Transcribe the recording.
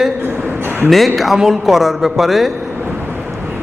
নেক আমল করার ব্যাপারে।